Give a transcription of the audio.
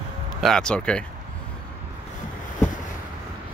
That's okay.